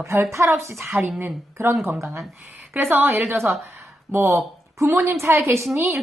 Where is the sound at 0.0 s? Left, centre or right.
Right.